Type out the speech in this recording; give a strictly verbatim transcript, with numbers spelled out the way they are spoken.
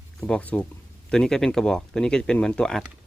กระบอกสูบ ตัวนี้ก็เป็นกระบอก ตัวนี้ก็จะเป็นเหมือนตัวอัด